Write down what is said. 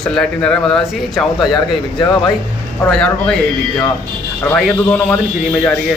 सलाटी नर मद्रासी, चाहूँ तो 1000 का ही बिक जाएगा भाई, और 1000 रुपये का यही बिक जाएगा। और भाई ये तो दोनों मादिन फ्री में जा रही है।